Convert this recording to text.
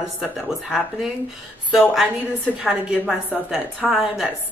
Of stuff that was happening. So I needed to kind of give myself that time, that